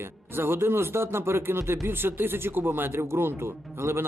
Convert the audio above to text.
За годину здатна перекинути більше тисячі кубометрів ґрунту. Глибина